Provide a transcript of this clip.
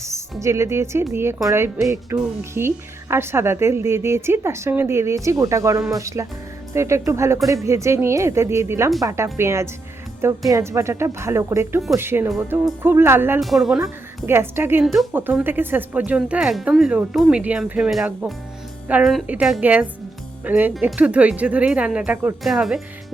জেলে দিয়েছি, দিয়ে কড়াই একটু ঘি আর সাদা তেল দিয়ে দিয়েছি, তার সঙ্গে দিয়ে দিয়েছি গোটা গরম মশলা। তো এটা একটু ভালো করে ভেজে নিয়ে এতে দিয়ে দিলাম বাটা পেঁয়াজ। তো পেঁয়াজ বাটাটা ভালো করে একটু কষিয়ে নেবো। তো খুব লাল লাল করবো না, গ্যাসটা কিন্তু প্রথম থেকে শেষ পর্যন্ত একদম low to medium ফ্লেমে রাখবো, কারণ এটা গ্যাস মানে একটু ধৈর্য ধরেই রান্নাটা করতে হবে।